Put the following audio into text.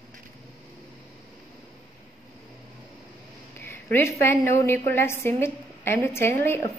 Reed Fenno Nicholas Smith, Emily.